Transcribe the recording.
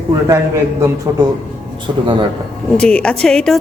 পুরোটা আসবে একদম ছোট ছোট দানাটা। জি আচ্ছা, এটা।